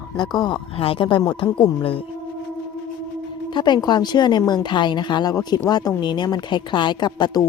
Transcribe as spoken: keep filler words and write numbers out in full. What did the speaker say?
แล้วก็หายกันไปหมดทั้งกลุ่มเลย ถ้าเป็นความเชื่อในเมืองไทยนะคะ เราก็คิดว่าตรงนี้เนี่ยมันคล้ายๆกับประตู